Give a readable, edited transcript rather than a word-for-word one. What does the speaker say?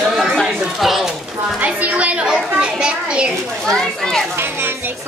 I see a way to open it back here. And then they